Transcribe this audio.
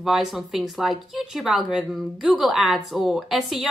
Advice on things like YouTube algorithm, Google Ads, or SEO.